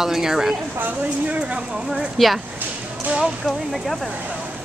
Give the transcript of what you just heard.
Following her around. I'm following you around Walmart? Yeah. We're all going together, though.